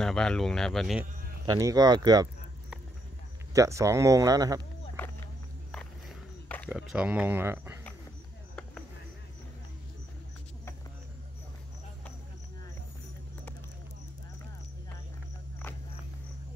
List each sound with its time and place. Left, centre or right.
0.0 s speech: centre
1.4 s speech: centre
3.5 s speech: centre
5.7 s a sound: centre